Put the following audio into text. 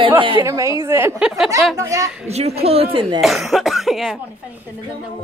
Fucking amazing. Not yet. Is you recording there? Yeah.